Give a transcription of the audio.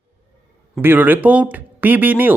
Bureau report, PB news.